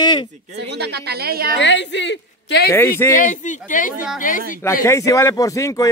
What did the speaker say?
Segunda Cataleya. Casey. Casey, Casey, Casey, Casey. La Casey vale por 5.